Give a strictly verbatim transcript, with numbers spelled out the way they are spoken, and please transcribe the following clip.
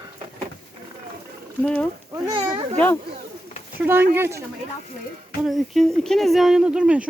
Ne o? O ne? Gel. Şuradan geç. Hadi iki, ikiniz yan yana durmayın.